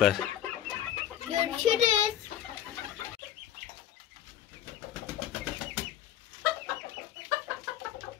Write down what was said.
Görüşürüz.